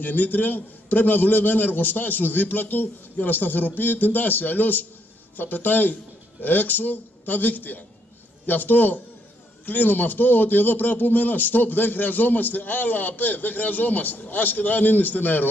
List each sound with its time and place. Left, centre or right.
0.0 s a man's voice: left